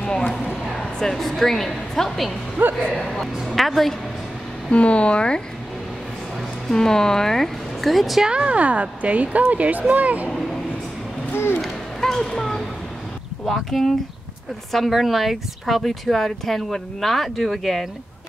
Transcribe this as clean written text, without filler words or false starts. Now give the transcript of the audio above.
More. Instead of screaming, it's helping. Look. Adley. More. More. Good job. There you go. There's more. Proud mom. Walking with sunburned legs, probably 2 out of 10 would not do again.